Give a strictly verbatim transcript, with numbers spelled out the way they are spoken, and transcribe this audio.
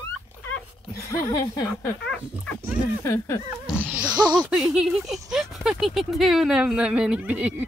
Goldie, what are you doing having that many babies?